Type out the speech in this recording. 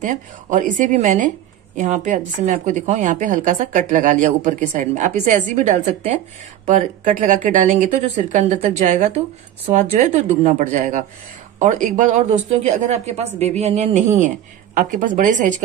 हैं। और इसे भी मैंने यहाँ पे, जैसे मैं आपको दिखाऊं, यहाँ पे हल्का सा कट लगा लिया ऊपर के साइड में। आप इसे ऐसे भी डाल सकते हैं, पर कट लगा के डालेंगे तो जो सिरका अंदर तक जाएगा तो स्वाद जो है तो दुगना बढ़ जाएगा। और एक बात और दोस्तों कि अगर आपके पास बेबी अनियन नहीं है, आपके पास बड़े साइज का।